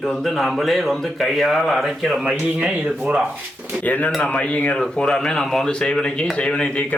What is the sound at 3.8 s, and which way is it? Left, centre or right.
Speech, left.